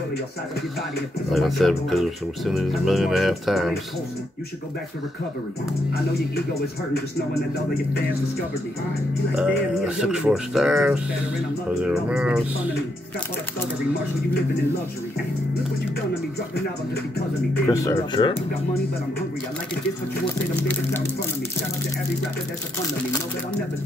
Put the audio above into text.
Like I said, because we've seen these a million and a half times. You should go back to recovery. I know your ego is hurting just knowing that all of your fans discovered me. 6-4 stars. Jose Ramirez. Stop all the thuggery, Marshall, you living in luxury. Look what you done to me, dropping album just because of me. Chris Archer. You got money, but I'm hungry. I like it this, but you won't say them lyrics out in front of me. Shout out to every rapper that's a fun to me. Know that I'll never.